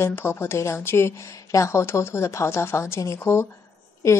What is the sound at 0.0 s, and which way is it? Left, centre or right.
A woman's voice, left.